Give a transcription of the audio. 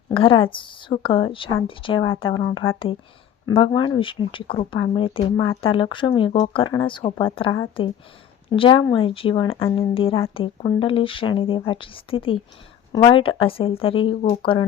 घरात सुख शांतीचे वातावरण राहते. भगवान विष्णूची कृपा मिळते. माता लक्ष्मी गोकर्णसोबत राहते, ज्यामुळे जीवन आनंदी राहते. कुंडलीत शनिदेवाची स्थिती वाईट असेल तरीही गोकर्ण.